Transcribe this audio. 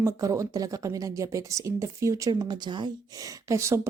Magkaroon talaga kami ng diabetes in the future, mga jay. Kaya sobrang